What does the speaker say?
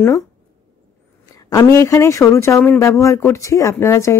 আমি এখানে সরু চাউমিন ব্যবহার করছি, আপনারা চাইলে।